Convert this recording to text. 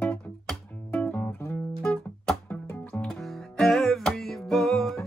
Every boy.